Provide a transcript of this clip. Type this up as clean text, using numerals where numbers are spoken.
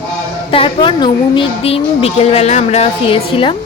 তারপর নবমীর দিন বিকেলবেলা আমরা ফিরেছিলাম।